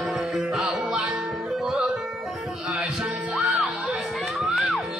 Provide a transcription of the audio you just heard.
Awan.